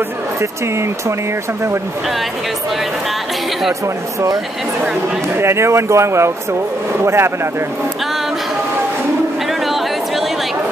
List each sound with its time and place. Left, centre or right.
0.4 s speech: right
5.4 s speech: right
9.5 s a sound: centre